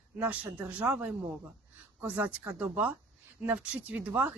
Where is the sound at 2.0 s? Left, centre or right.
Right.